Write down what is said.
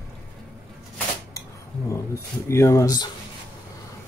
خب، این هم از.